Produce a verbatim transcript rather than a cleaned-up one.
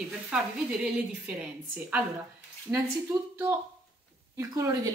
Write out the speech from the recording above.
Per farvi vedere le differenze. Allora, innanzitutto il colore del